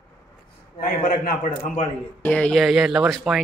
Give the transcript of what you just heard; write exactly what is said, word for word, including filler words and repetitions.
કાંઈ ફરક ના પડે, સંભાળી લે. ये ये ये लवर्स पॉइंट.